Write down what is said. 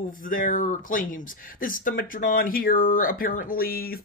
Their claims. This Dimetrodon here apparently